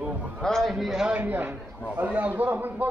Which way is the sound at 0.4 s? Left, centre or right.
Centre.